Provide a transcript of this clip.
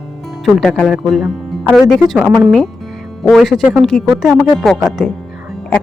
চুলটা কালার করলাম। আর ওই দেখেছো আমার মেয়ে, ও এসেছে এখন কি করতে, আমাকে পকাতে।